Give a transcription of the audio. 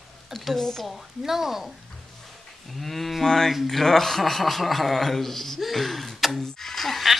Adorable. No. Oh my gosh.